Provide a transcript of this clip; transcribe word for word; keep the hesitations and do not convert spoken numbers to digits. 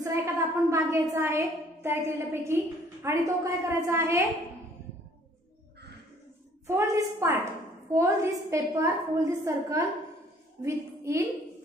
दुसरा एखादा आपण भाग घ्यायचा आहे तयार केलेल्यापैकी आणि तो काय करायचा आहे? Fold this part, fold this paper, fold this circle with in.